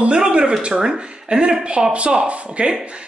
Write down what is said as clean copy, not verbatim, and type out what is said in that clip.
Little bit of a turn, and then it pops off, okay?